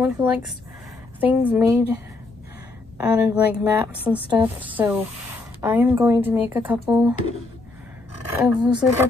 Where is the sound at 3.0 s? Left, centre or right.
Centre.